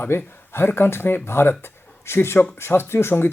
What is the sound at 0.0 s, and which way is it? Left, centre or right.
Speech, left.